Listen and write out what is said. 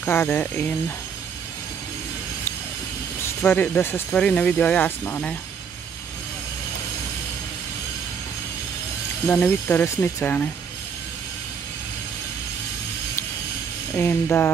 Blokade in stvari, da se stvari ne vidijo jasno, ne. Da ne vidite resnice, a ne. In da.